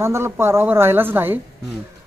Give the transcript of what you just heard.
आनंदाला पारावर राहिलाच नाही.